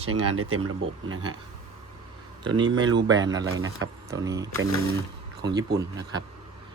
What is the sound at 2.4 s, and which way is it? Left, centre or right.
Speech, centre.